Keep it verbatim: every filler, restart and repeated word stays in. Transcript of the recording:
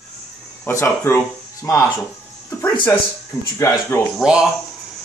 What's up, crew? It's Marshall, the princess, coming to you guys, girls, raw.